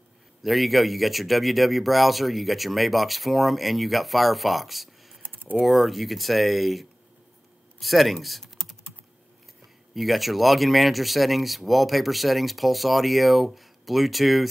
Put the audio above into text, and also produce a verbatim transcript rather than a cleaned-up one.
There you go. You got your W W browser, you got your Mabox forum, and you got Firefox. Or you could say settings. You got your login manager settings, wallpaper settings, Pulse Audio, Bluetooth.